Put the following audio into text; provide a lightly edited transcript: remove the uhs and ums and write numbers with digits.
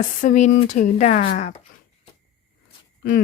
อัศวินถือดาบ